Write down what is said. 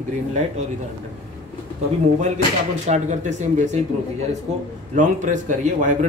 Green light और इधर 100। तो अभी मोबाइल के साथ अपन स्टार्ट करते हैं, सेम वैसे ही प्रोसीजर। इसको लॉन्ग प्रेस करिए, वाइब्रेट।